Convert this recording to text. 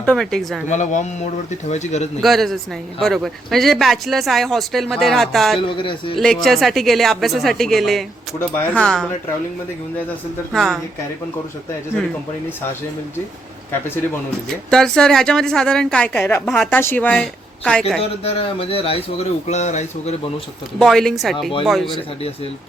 Automatic जाणार. तुम्हाला warm मोडवरती ठेवायची गरज नाही. गरजच नाही, बरोबर. म्हणजे बॅचलर्स आहे, हॉस्टेलमध्ये राहतात, हॉस्टेल वगैरे असेल. लेक्चरसाठी गेले, अभ्यासासाठी गेले. कुठं बाहेर तुम्हाला ट्रॅव्हलिंग मध्ये घेऊन जायचं असेल तर तुम्ही हे कॅरी पण करू शकता. याच्यासाठी कंपनीने 600 ml ची कॅपॅसिटी बनवलेली आहे. तर सर, ह्याच्यामध्ये साधारण काय काय, भाताशिवाय काय काय? शक्यतो तर म्हणजे राईस वगैरे, उकळा राईस वगैरे बनवू शकता तुम्ही. बॉइलिंगसाठी. बॉइलिंग वगैरे साठी असेल.